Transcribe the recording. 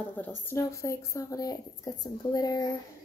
The little snowflakes on it. It's got some glitter.